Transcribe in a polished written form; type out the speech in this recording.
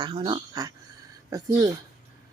เฮาเนาะค่ะ ก็คือ